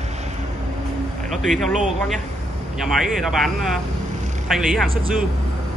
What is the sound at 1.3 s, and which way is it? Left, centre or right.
Speech, centre.